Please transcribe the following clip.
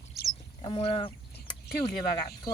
त्यामुळं ठेवली बघा.